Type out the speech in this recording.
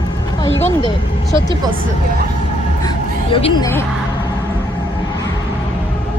아, 이건데 셔틀버스 여기 있네.